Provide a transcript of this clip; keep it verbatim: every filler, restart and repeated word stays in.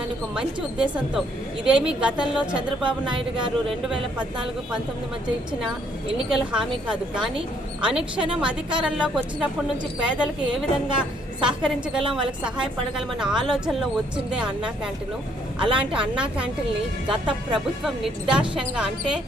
ఒక మంచి ఉద్దేశంతో, ఇదేమి గతంలో చంద్రబాబు నాయుడు గారు రెండు వేల పద్నాలుగు పంతొమ్మిది మధ్య ఇచ్చిన ఎన్నికల హామీ కాదు. కానీ అనుక్షణం అధికారంలోకి వచ్చినప్పటి నుంచి పేదలకు ఏ విధంగా సహకరించగలం, వాళ్ళకి సహాయపడగలమన్న ఆలోచనలో వచ్చిందే అన్నా క్యాంటీను. అలాంటి అన్నా క్యాంటీన్ని గత ప్రభుత్వం నిర్దాక్ష్యంగా, అంటే.